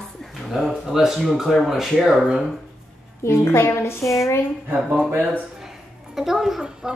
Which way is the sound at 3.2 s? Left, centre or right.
Left.